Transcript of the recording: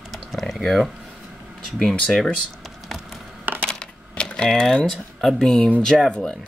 There you go. Two beam sabers. And a beam javelin.